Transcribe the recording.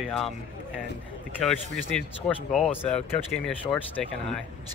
And the coach, we just needed to score some goals, so coach gave me a short stick and I just